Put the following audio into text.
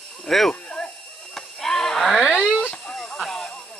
Eu.